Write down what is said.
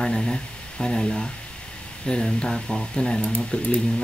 Này ha, file này là đây là chúng ta có cái này là nó tự link.